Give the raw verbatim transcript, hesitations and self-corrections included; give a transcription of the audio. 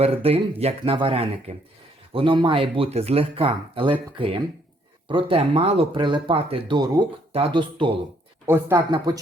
Твердим, як на вареники. Воно має бути злегка липким, проте мало прилипати до рук та до столу. Ось так на початку.